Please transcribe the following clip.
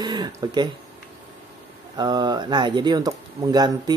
Oke. Nah, jadi untuk mengganti